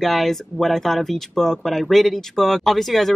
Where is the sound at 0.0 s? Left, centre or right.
Centre.